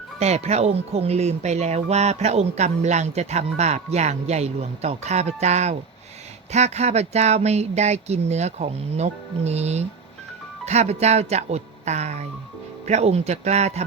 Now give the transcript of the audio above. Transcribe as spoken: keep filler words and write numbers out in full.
แต่พระองค์คงลืมไปแล้วว่าพระองค์กำลังจะทำบาปอย่างใหญ่หลวงต่อข้าพเจ้า ถ้าข้าพเจ้าไม่ได้กินเนื้อของนกนี้ ข้าพเจ้าจะอดตาย พระองค์จะกล้าทำ